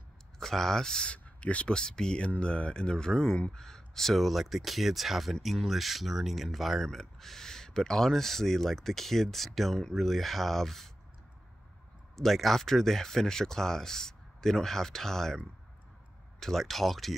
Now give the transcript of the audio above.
Class, you're supposed to be in the room so like the kids have an English learning environment. But honestly, like the kids don't really have, like after they finish a class, they don't have time to like talk to you.